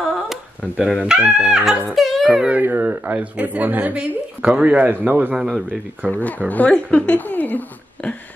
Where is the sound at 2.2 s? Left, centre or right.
Centre.